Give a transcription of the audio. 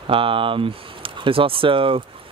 There's also